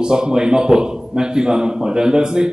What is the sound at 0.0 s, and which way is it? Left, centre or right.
A man's voice, centre.